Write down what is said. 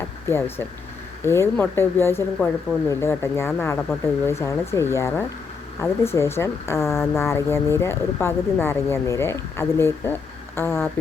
അത്യാവശ്യം. ഏത് മുട്ട ഉപയോഗിച്ചാലും കുഴപ്പമൊന്നുമില്ല കേട്ടോ. ഞാൻ നാടൻ മുട്ട ഉപയോഗിച്ചാണ് ചെയ്യാറ്. അതിനുശേഷം നാരങ്ങാനീര്, ഒരു പകുതി നാരങ്ങാനീര് അതിലേക്ക്.